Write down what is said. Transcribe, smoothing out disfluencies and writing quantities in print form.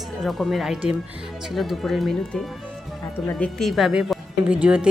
রকমের আইটেম ছিল দুপুরের মেনুতে, আর তোমরা দেখতেই পাবে ভিডিওতে।